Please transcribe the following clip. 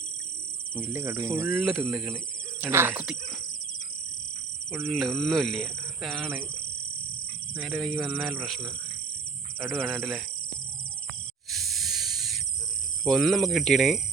വലിയ കടുവ. ഫുള്ള് തിന്നിക്കണ് കണ്ടില്ലേ? കുത്തി. ഫുള്ള് ഒന്നുമില്ല. അതാണ് നേരെ വൈകി വന്നാൽ പ്രശ്നം. കടുവാണ് കണ്ടില്ലേ? ഒന്ന് നമുക്ക് കിട്ടിയിടേ.